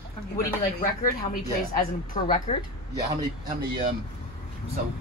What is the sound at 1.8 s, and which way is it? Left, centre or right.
Speech, left.